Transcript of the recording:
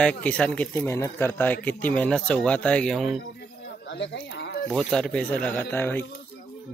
किसान कितनी मेहनत करता है, कितनी मेहनत से उगाता है गेहूं, बहुत सारे पैसे लगाता है भाई।